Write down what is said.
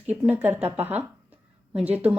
Skip न करता पहा, म्हणजे तुम्हाला.